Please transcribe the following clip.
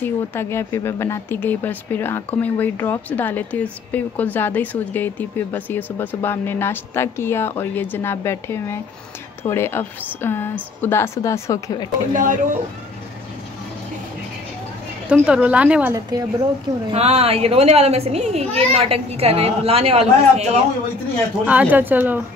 होता गया, फिर मैं बनाती गई बस। फिर आंखों में वही ड्रॉप्स डाले थे, उस पर कुछ ज़्यादा ही सूज गई थी। फिर बस ये सुबह सुबह हमने नाश्ता किया और ये जनाब बैठे हुए हैं, थोड़े अब उदास उदास होके बैठे हुए हैं। तुम तो रुलाने वाले थे, अब रो क्यों रहे हो? हाँ, ये रोने वालों में से नहीं, ये नौटंकी कर रहे हैं, रुलाने वालों में से। इतनी है थोड़ी। आ जाओ चलो।